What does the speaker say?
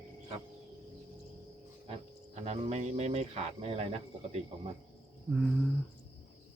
ครับ อันนั้นไม่ขาดไม่อะไรนะ ปกติของมัน อืม